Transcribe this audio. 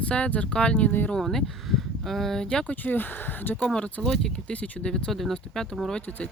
Це дзеркальні нейрони. Дякуючи Джакомо Рацелотті, який в 1995 році цей